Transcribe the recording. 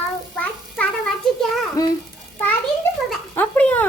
அப்படியா?